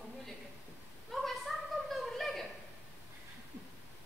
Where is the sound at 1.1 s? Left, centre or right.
Centre.